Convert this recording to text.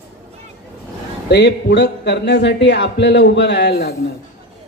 तर हे पुढं करण्यासाठी आपल्याला उभं राहायला लागणार.